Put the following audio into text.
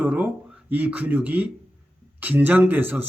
이 근육이 긴장돼서.